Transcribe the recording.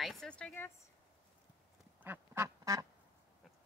Nicest, I guess.